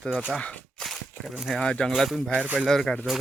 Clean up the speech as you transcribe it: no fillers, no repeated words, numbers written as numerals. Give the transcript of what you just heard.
तर आता कारण ह्या जंगलातून बाहेर पडल्यावर काढतो.